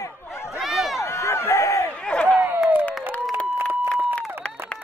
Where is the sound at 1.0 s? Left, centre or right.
Left.